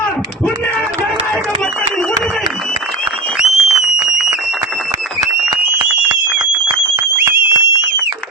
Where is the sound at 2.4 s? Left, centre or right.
Centre.